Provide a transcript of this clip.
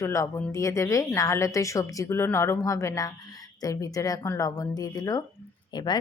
লবণ দিয়ে দেবে, না হলে তো এই সবজিগুলো নরম হবে না। তো এর ভিতরে এখন লবণ দিয়ে দিল। এবার।